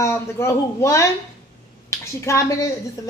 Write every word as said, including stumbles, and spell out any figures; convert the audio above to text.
Um, the girl who won, she commented just to